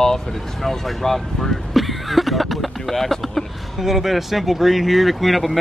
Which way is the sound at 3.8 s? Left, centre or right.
Centre.